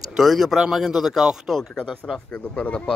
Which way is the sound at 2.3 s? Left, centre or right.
Left.